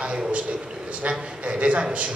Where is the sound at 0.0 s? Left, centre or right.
Right.